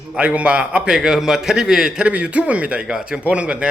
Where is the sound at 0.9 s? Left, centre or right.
Centre; by 2.8 s right.